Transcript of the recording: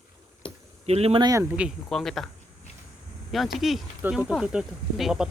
Yung lima na yan. Sige, kukuha kita. Yan, sige. Yan pa. Ito, ito, ito, ito. Hindi. Yung apat.